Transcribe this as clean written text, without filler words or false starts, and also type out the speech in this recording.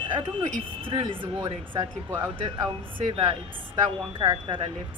I don't know if thrill is the word exactly, but I would say that it's that one character that left.